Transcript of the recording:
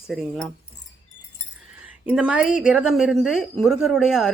சரிங்களா? இந்த மாதிரி விரதம் இருந்து முருகருடைய